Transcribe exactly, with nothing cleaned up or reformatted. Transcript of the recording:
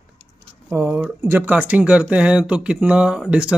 और जब कास्टिंग करते हैं तो कितना डिस्टेंस।